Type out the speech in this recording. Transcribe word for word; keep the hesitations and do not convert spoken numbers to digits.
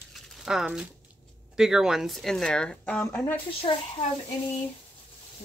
um, bigger ones in there. Um, I'm not too sure I have any.